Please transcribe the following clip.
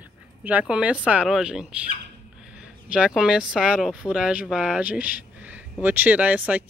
Já começaram, ó, gente. Já começaram, ó, furar as vagens. Vou tirar essa aqui.